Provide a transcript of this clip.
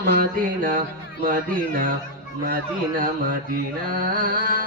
Madina, Madina, Madina, Madina.